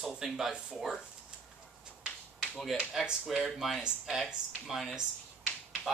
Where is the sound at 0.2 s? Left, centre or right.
Centre.